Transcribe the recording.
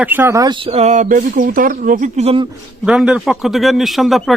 128 baby কবুতর Rafiq pigeon ব্র্যান্ডের পক্ষ থেকে নিঃসন্দেহে আপনারা।